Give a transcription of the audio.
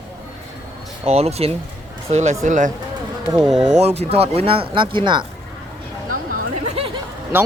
อ๋อลูกชิ้นซื้อเลยซื้อเลย โอ้โห ลูกชิ้นทอดอุ้ยน่ากินอ่ะ น้องเหมาเลยไหม น้อง